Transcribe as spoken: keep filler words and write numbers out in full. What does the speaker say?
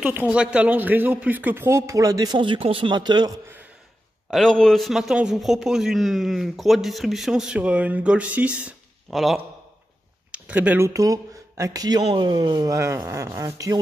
Autotransact à Lens, réseau plus que pro pour la défense du consommateur. Alors euh, ce matin, on vous propose une courroie de distribution sur euh, une Golf six. Voilà, très belle auto. Un client, euh, un, un client.